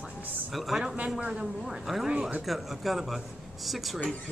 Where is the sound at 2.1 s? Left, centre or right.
Centre.